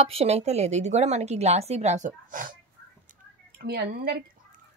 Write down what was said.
Option అయితే లేదు. ఇది కూడా మనకి గ్లాసీ బ్రాసో. మీ అందరికి.